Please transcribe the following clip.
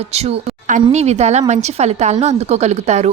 అన్ని విధాల మంచి ఫలితాలను అందుకోగలుగుతారు.